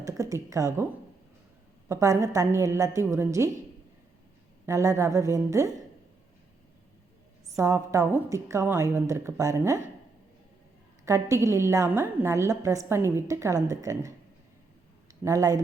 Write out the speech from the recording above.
திக்காகும். இப்போ பாருங்கள், தண்ணி எல்லாத்தையும் உறிஞ்சி நல்லா ரவை வெந்து சாஃப்டாகவும் திக்காகவும் ஆகி வந்திருக்கு பாருங்கள். கட்டிகள் இல்லாமல் நல்லா ப்ரெஸ் பண்ணி விட்டு கலந்துக்கங்க. நல்லா இது.